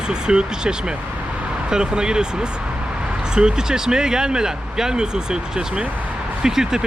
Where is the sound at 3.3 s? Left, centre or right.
Centre.